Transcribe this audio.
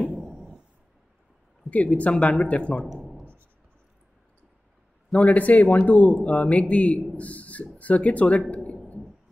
Okay, with some bandwidth F naught. Now let us say I want to make the circuit so that